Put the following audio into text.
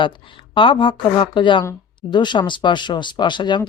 অভক্ষ ভক্ষজং দুঃসংস্পর্শ স্পর্শজং।